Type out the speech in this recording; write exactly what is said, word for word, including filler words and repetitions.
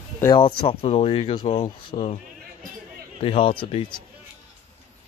They are top of the league as well, so be hard to beat.